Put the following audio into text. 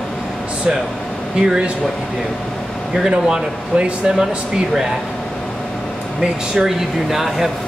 So here is what you do. You're gonna wanna place them on a speed rack. Make sure you do not have